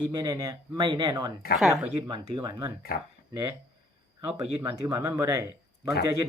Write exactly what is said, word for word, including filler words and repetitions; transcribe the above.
ไม่แน่แน่ไม่แน่นอน ครับ อย่าไปยึดมั่นถือมั่นมัน ครับ เนี่ยเฮาไปยึดมั่นถือมั่นมันบ่ได้ บางเทื่อยึด